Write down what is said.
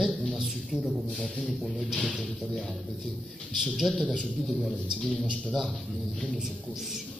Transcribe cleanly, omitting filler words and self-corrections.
Una struttura come Carlini può leggere territoriale, perché il soggetto che ha subito violenza viene in ospedale, viene in pronto soccorso.